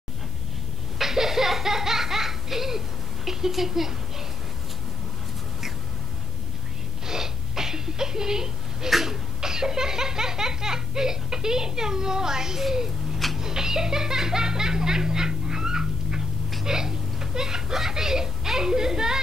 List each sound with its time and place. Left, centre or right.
0.9 s laughter: centre
3.3 s speech: centre
7.1 s a sound: centre
8.9 s laughter: centre
13.4 s music: right
16.6 s a sound: centre